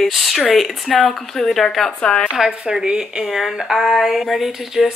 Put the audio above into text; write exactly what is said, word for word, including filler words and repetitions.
Straight. It's now completely dark outside, five thirty, and I'm ready to just